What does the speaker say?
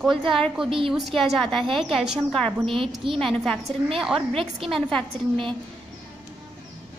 कोल टार को भी यूज़ किया जाता है कैल्शियम कार्बोनेट की मैन्युफैक्चरिंग में और ब्रिक्स की मैन्युफैक्चरिंग में।